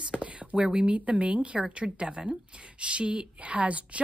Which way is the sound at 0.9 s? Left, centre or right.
Right.